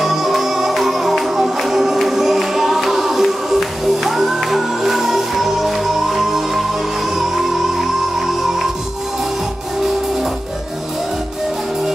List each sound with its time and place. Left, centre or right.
0.0 s music: centre